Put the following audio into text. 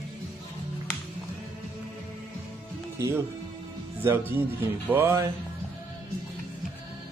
Aqui o Zeldinha de Game Boy.